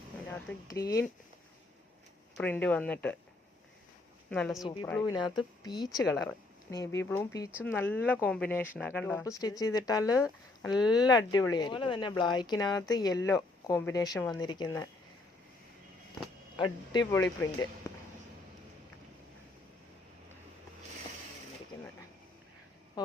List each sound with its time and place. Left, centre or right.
0.3 s speech: centre
2.4 s speech: centre
4.3 s speech: centre
5.6 s speech: centre
16.9 s speech: centre